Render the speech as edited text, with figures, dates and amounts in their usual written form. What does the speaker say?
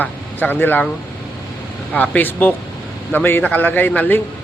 Sa kanilang Facebook na may nakalagay na link.